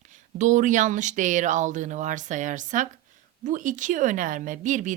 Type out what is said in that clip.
Doğru yanlış değeri aldığını varsayarsak bu iki önerme birbirine